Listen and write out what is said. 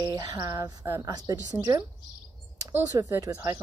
Have Asperger's syndrome, also referred to as high